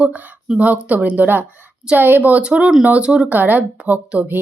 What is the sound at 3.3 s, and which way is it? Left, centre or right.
Speech, right.